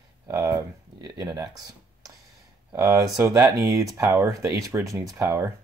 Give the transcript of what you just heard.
in an X. So that needs power. The H-bridge needs power.